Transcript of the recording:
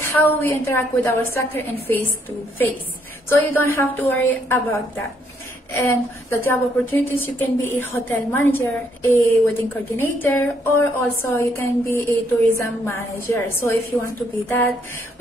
How we interact with our instructor in face-to-face. So you don't have to worry about that. And the job opportunities, you can be a hotel manager, a wedding coordinator, or also you can be a tourism manager. So if you want to be that,